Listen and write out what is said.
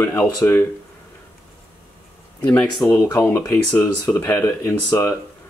And L2. It makes the little column of pieces for the pair to insert.